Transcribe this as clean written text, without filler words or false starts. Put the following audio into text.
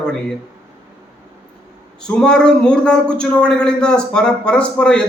ಸುಮಾರು ಮೂರ್ನಾಲ್ಕು ಚುನಾವಣೆಗಳಿಂದ ಪರಸ್ಪರ.